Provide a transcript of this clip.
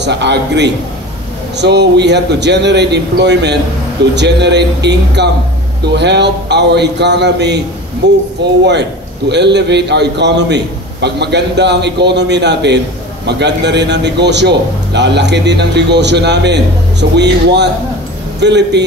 Sa agri. So we have to generate employment, to generate income, to help our economy move forward, to elevate our economy. Pag maganda ang economy natin, maganda rin ang negosyo. Lalaki din ang negosyo namin. So we want Philippines.